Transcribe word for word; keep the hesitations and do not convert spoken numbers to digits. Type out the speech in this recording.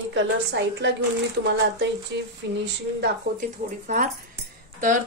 Colour साईडला घेऊन मी तुम्हाला आता हिची फिनिशिंग दाखवते थोडीफार. तर.